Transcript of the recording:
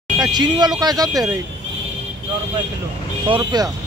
क्या चीनी वालों का हिसाब दे रही? 100 रुपये किलो। 100 रुपया।